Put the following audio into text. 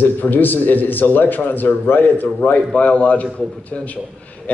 It produces, its electrons are right at the right biological potential.